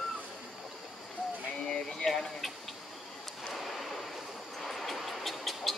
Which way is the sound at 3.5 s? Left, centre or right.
Centre.